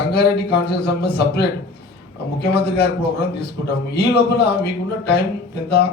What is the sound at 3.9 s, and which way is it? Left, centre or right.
A man's voice, left.